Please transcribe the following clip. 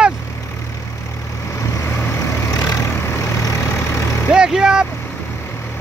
देखिए आप।